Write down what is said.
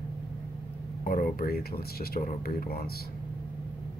Auto breed. Let's just auto breed once.